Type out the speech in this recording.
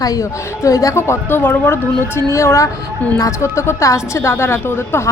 খাইও। তো এই দেখো কত বড় বড় ধুনুচি নিয়ে ওরা নাচ করতে করতে আসছে দাদারা। তো ওদের তো।